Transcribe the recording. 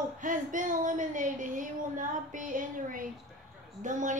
Has been eliminated. He will not be entering the Money.